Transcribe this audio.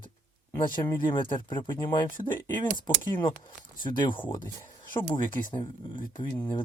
Наче міліметр приподнімаємо сюди, і він спокійно сюди входить. Щоб був якийсь відповідний.